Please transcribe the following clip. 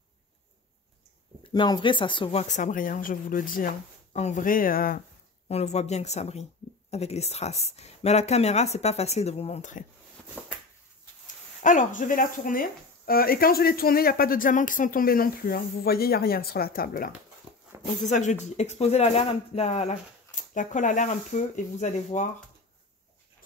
Mais en vrai, ça se voit que ça brille, hein, je vous le dis. Hein. En vrai, on le voit bien que ça brille avec les strass. Mais à la caméra, c'est pas facile de vous montrer. Alors, je vais la tourner. Et quand je l'ai tournée, il n'y a pas de diamants qui sont tombés non plus. Hein. Vous voyez, il n'y a rien sur la table là. Donc, c'est ça que je dis. Exposez la colle à l'air un peu et vous allez voir.